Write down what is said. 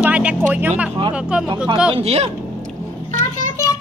បាយតែក្រូចខ្ញុំមកកកមកកក វិញជា។